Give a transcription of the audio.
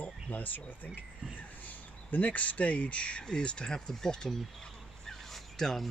Lot nicer, I think. The next stage is to have the bottom done.